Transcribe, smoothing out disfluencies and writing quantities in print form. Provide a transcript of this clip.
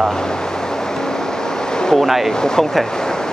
Khu này cũng không thể.